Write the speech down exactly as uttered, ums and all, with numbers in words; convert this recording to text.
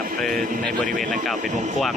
เพลิงในบริเวณดังกล่าวเป็นวงกว้าง